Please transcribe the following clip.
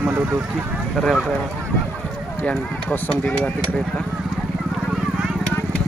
Menduduki rel-rel yang kosong dilewati kereta.